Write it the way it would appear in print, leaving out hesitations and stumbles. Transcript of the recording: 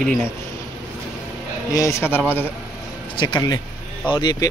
Clean है। ये इसका दरवाज़ा चेक कर ले। और ये।